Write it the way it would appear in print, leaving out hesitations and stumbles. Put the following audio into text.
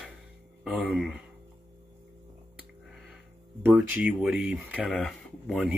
Birchy, woody kind of one.